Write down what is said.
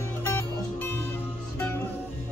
(no speech)